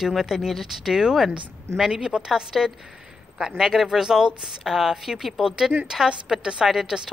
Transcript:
Doing what they needed to do, and many people tested, got negative results. A few people didn't test but decided just to